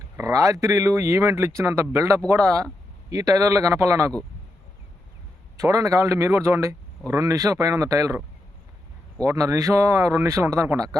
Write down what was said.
రాత్రిలు ఈవెంట్లు ఇచ్చినంత బిల్డప్ కూడా ఈ ట్రైలర్లో కనపడాల నాకు. చూడండి, కావాలంటే మీరు కూడా చూడండి. 2 నిమిషాల పైన ఉంది ట్రైలరు. 1.5 నిమిషం 2 నిమిషాలు ఉంటుంది అనుకున్నా.